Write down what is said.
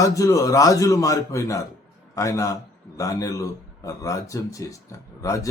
రాజులు మారిపోయినారు. ఆయన దానియేలు రాజ్యం చేసినాడు. రాజ్యం.